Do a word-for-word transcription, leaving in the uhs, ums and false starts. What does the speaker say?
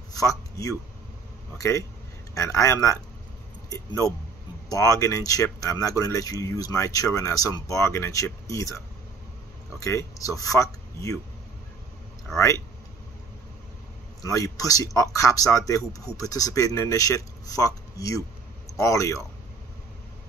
Fuck you. Okay? And I am not no bargaining chip. And I'm not gonna let you use my children as some bargaining chip either. Okay? So fuck you. All right? And all you pussy cops out there who, who participating in this shit, fuck you. All of y'all.